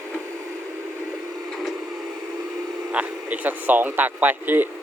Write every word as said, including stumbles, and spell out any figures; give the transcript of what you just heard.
อ่ะ อีกสักสองตักไปพี่